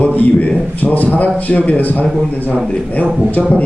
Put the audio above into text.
이외에 저 산악 지역에 살고 있는 사람들이 매우 복잡한.